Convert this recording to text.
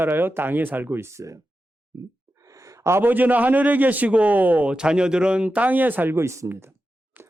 살아요? 땅에 살고 있어요. 아버지는 하늘에 계시고 자녀들은 땅에 살고 있습니다.